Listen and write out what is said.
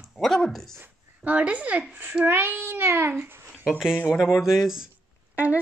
What about this? Oh, this is a train. Okay, what about this? And this.